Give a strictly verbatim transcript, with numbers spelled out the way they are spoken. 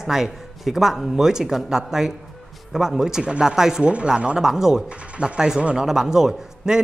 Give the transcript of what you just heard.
Này thì các bạn mới chỉ cần đặt tay các bạn mới chỉ cần đặt tay xuống là nó đã bắn rồi, đặt tay xuống là nó đã bắn rồi. Nên.